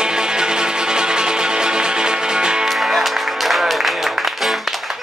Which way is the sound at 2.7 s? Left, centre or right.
Centre.